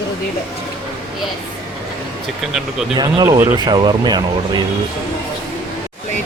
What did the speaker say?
Chicken കണ്ട് കൊതി. ഞങ്ങൾ ഓരോ ഷവർമയാണ് ഓർഡർ ചെയ്തത്.